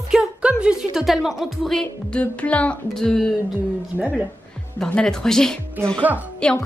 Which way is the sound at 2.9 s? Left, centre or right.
Centre.